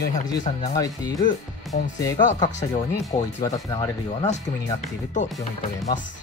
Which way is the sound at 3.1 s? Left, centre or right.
Centre.